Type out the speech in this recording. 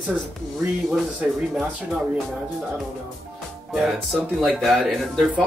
It says what does it say? Remastered, not reimagined? I don't know. But yeah, it's something like that, and they're